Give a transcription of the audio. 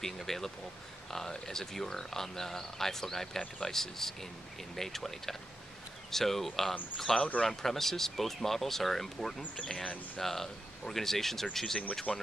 Being available as a viewer on the iPhone, iPad devices in May 2010. So cloud or on-premises, both models are important, and organizations are choosing which one.